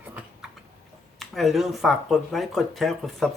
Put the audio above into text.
อย่าลืมฝากกดไลค์กดแชร์กด